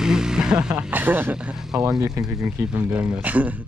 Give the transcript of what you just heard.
How long do you think we can keep him doing this?